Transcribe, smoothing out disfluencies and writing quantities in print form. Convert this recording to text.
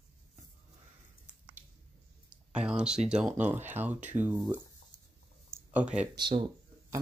I honestly don't know how to... Okay, so I'm